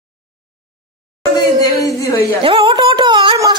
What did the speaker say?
এবার ওটো ওটো আর।